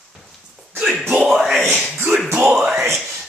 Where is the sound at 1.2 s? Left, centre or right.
Centre.